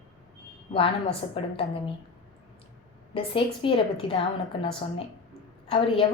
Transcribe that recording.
வானம் வசப்படும் தங்கமே. இந்த ஷேக்ஸ்பியரை பற்றி தான் உனக்கு நான் சொன்னேன். அவர்.